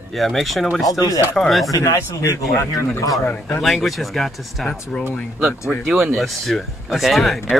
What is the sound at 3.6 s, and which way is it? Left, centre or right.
Speech, centre.